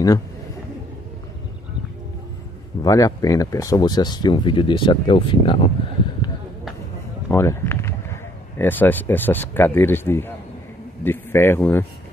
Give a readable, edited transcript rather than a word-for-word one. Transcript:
Vale a pena, pessoal, você assistir um vídeo desse até o final. Olha, essas cadeiras de ferro, né?